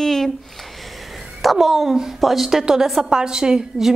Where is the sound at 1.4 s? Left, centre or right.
Centre.